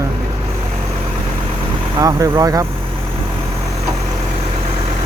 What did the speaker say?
เอาเรียบร้อยครับ